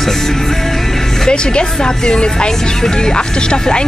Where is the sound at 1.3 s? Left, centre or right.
Centre.